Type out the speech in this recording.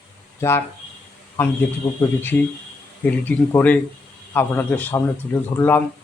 যাক, আমি যেটুকু পেরেছি এডিটিং করে আপনাদের সামনে তুলে ধরলাম।